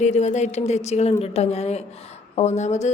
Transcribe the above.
20 item തെച്ചികളുണ്ട് കേട്ടോ. ഞാൻ ഒന്നാമത്.